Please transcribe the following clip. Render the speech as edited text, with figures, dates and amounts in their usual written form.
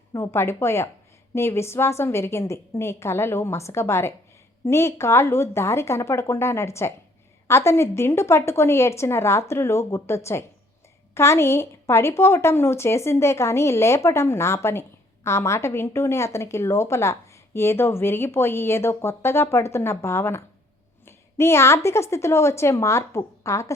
నువ్వు పడిపోయావు. నీ విశ్వాసం విరిగింది. నీ కలలు మసకబారాయి. నీ కాళ్ళు దారి కనపడకుండా నడిచాయి. అతన్ని దిండు పట్టుకొని ఏడ్చిన రాత్రులు గుర్తొచ్చాయి. కానీ పడిపోవటం నువ్వు చేసిందే, కానీ లేపటం నా పని. ఆ మాట వింటూనే అతనికి లోపల ఏదో విరిగిపోయి ఏదో కొత్తగా పడుతున్న భావన. నీ ఆర్థిక స్థితిలో వచ్చే మార్పు.